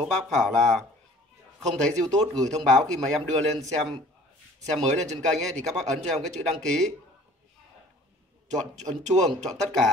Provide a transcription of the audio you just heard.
Bác bảo là không thấy YouTube gửi thông báo khi mà em đưa lên xem mới lên trên kênh ấy, thì các bác ấn cho em cái chữ đăng ký, chọn ấn chuông, chọn tất cả.